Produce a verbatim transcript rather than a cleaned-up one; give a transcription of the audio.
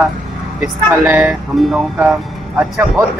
स्थल है, हम लोगों का अच्छा बहुत।